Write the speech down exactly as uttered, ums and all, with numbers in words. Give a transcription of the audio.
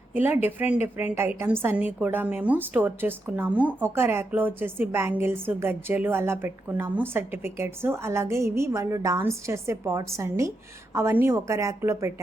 ఇలా different different items అన్నీ కూడా మేము స్టోర్ చేసుకున్నాము. ఒక ర్యాక్లో వచ్చేసి బ్యాంగిల్స్, గజ్జెలు అలా పెట్టుకున్నాము, సర్టిఫికెట్స్. అలాగే ఇవి వాళ్ళు డాన్స్ చేసే పాట్స్ అండి, అవన్నీ ఒక ర్యాక్లో పెట్టాము.